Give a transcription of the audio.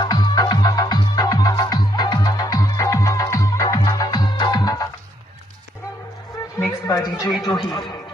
Mixed by DJ Tohi.